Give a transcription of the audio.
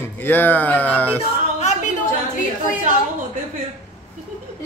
Yes. आप भी दो, दीप को ये दो। होते फिर।